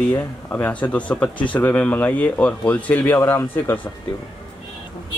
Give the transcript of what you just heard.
है। अब यहाँ से 225 रुपये में मंगाइए और होलसेल भी आप आराम से कर सकते हो।